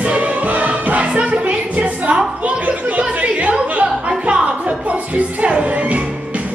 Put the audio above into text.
Stop again, just stop. What could for God's sake help her? I can't, her posture's terrible.